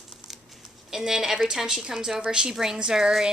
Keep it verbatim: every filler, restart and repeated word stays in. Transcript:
And then every time she comes over, she brings her.